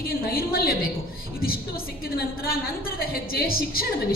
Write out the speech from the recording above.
ನೈರ್ಮಲ್ಯ ಬೇಕು. ಇದಿಷ್ಟು ಸಿಕ್ಕಿದ ನಂತರ ನಂತರದ ಹೆಜ್ಜೆ ಶಿಕ್ಷಣದ.